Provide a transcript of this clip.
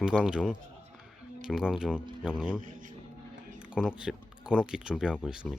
김광중 형님 코너킥 준비하고 있습니다.